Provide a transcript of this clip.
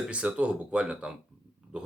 Після того буквально там до